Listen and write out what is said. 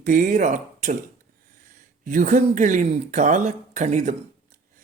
பேராற்றல், யுகங்களின் காலக்கணிதம்.